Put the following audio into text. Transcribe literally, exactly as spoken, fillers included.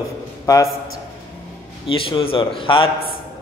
Past issues or hurts.